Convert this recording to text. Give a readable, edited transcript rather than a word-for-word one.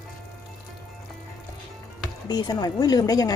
บีซะหน่อย อุ้ยลืมได้ยังไง